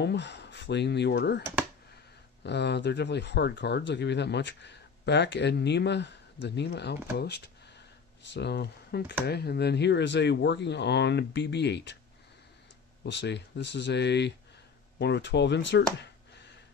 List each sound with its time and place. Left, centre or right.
0.0 s speech: left
1.4 s speech: centre
2.4 s speech: left
13.0 s speech: left